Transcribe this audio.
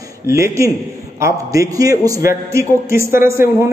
लेकिन आप देखिए उस व्यक्ति को किस तरह से उन्होंने।